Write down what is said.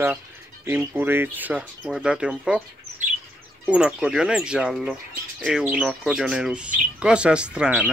In purezza, guardate un po', uno a codione giallo e uno a codione rosso. Cosa strana.